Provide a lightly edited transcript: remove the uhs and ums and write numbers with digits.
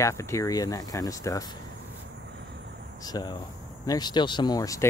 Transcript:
Cafeteria and that kind of stuff. So there's still some more stairs.